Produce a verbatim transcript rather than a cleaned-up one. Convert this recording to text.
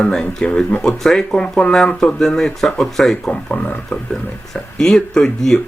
Зелененьким візьму. Оцей компонент одиниця, оцей компонент одиниця. І тоді.